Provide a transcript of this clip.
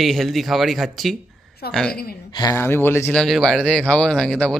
এই হেলদি খাবারই খাচ্ছি। হ্যাঁ, আমি বলেছিলাম যে বাইরে থেকে খাবো, সঙ্গীতা।